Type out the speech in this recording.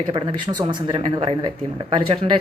വിളിക്കപ്പെടുന്ന വിഷ്ണു സോമസുന്ദരം എന്ന് പറയുന്ന വ്യക്തിയുമുണ്ട്. ബാലുചേട്ടന്റെ